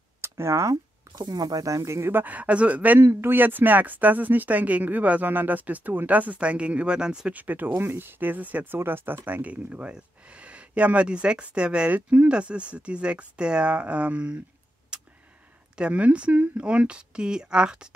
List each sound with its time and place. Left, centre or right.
0.2 s a sound: right
1.7 s speech: right
2.1 s speech: right
3.0 s speech: right; by 7.3 s centre
7.3 s speech: right
7.7 s speech: right
8.7 s speech: right
9.5 s speech: right
11.9 s speech: right
12.3 s speech: right
14.9 s a sound: centre
15.7 s speech: right